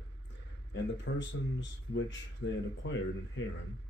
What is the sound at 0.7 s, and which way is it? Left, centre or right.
Speech, left.